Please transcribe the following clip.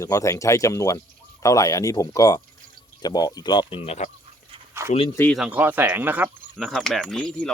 สังเคราะห์แสงใช้จำนวนเท่าไหร่อันนี้ผมก็ จะบอกอีกรอบหนึ่งนะครับ จุลินทรีย์สังเคราะห์แสงนะครับแบบนี้ที่เรา